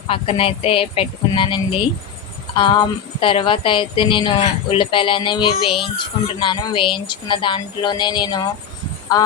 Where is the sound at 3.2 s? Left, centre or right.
Left.